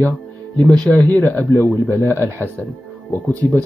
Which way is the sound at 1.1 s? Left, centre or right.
Left.